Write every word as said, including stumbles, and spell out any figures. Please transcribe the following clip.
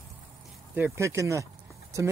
They're picking the